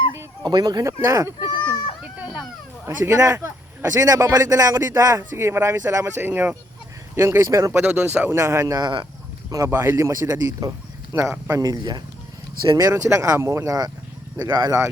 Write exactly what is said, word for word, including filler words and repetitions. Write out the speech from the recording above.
Abay, maghanap na. Ito lang po. Ah, sige na. Ah, sige na, babalik na lang ako dito ha. Sige, maraming salamat sa inyo. Yun guys, meron pa daw doon sa unahan na mga bahay. Lima sila dito na pamilya. So yun, meron silang amo na nag-aalaga.